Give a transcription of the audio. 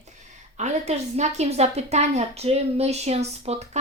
Ale też znakiem zapytania, czy my się spotkamy.